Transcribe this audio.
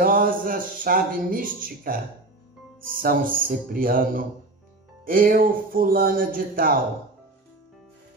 Chave mística, São Cipriano, eu, fulana de tal.